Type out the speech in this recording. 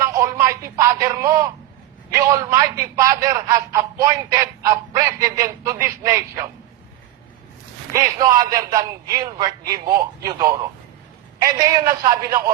Ng Almighty Father mo. The Almighty Father has appointed a president to this nation. He is no other than Gilbert Gibo Teodoro. Eh di yun ang sabi ng